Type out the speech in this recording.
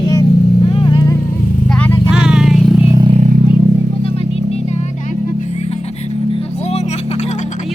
Daanan ka. Hi. Ayusin mo naman din ah. Daanan natin. Oo nga.